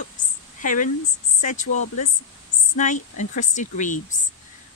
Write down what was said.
Herons, sedge warblers, snipe and crested grebes.